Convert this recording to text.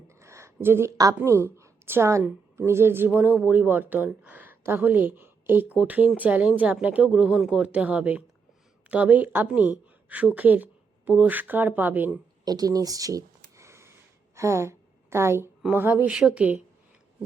যদি আপনি চান নিজের জীবনেও পরিবর্তন, তাহলে এই কঠিন চ্যালেঞ্জ আপনাকেও গ্রহণ করতে হবে, তবেই আপনি সুখের পুরস্কার পাবেন, এটি নিশ্চিত। হ্যাঁ, তাই মহাবিশ্বকে।